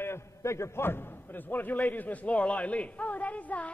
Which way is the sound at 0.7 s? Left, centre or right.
Left.